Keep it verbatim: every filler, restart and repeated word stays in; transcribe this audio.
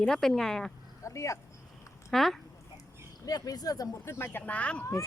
แล้วเป็นไงอ่ะ ก็เรียก ฮะ เรียกผีเสื้อสมุทรขึ้นมาจากน้ำ ไม่